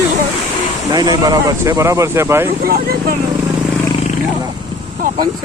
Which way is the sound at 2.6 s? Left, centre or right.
Right.